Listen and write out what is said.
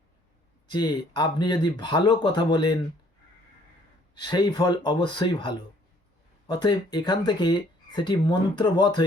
যে আপনি যদি ভালো কথা বলেন সেই ফল অবশ্যই ভালো। অতএব এখান থেকে সেটি মন্ত্রবৎ হয়ে।